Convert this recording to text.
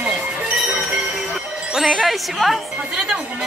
お願いします。外れてもごめん。